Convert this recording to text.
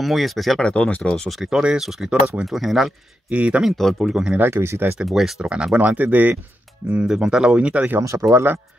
Muy especial para todos nuestros suscriptores, suscriptoras, juventud en general y también todo el público en general que visita este vuestro canal. Bueno, antes de desmontar la bobinita dije vamos a probarla.